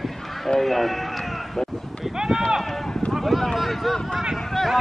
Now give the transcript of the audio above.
Hey.